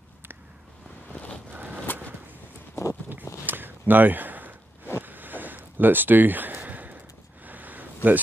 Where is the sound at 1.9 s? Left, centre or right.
Left.